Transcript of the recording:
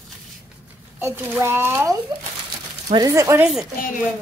It's red. What is it? What is it?